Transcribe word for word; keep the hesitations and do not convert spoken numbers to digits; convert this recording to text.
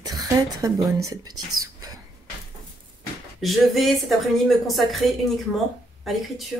Très très bonne cette petite soupe. Je vais cet après-midi me consacrer uniquement à l'écriture.